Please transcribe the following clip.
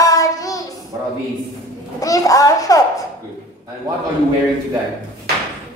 Are these? What are these? These are shorts. Good. And what are you wearing today?